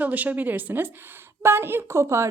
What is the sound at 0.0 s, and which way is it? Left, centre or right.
A woman's voice, centre.